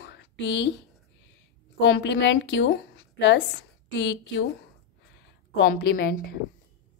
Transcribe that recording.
T complement Q plus T Q complement.